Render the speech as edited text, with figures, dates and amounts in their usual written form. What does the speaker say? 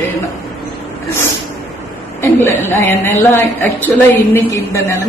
எங்களை நான் என்னெல்லாம் ஆக்சுவலா இன்னைக்கு இந்த நிலைமை.